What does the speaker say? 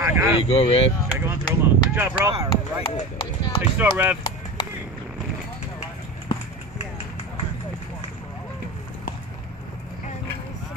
There you go, Rev. Strike him out, throw him out. Good job, bro. All right. Nice throw, Rev.